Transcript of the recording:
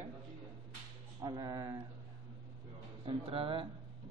A la entrada.